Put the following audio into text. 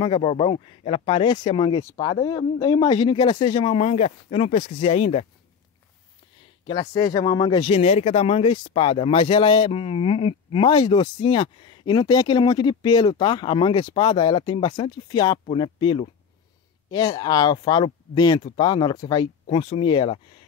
Manga Borbão, ela parece a manga espada. Eu imagino que ela seja uma manga, eu não pesquisei ainda, que ela seja uma manga genérica da manga espada, mas ela é mais docinha e não tem aquele monte de pelo, tá? A manga espada, ela tem bastante fiapo, né? Pelo. Eu falo dentro, tá? Na hora que você vai consumir ela.